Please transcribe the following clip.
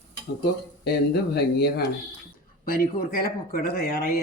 നോക്കൂ, എന്ത് ഭംഗിയാണ് കാണാൻ. പനിക്കൂർക്കയിലെ പൊക്കോട തയ്യാറായി.